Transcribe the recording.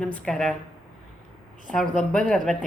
ನಮಸ್ಕಾರ. 1968.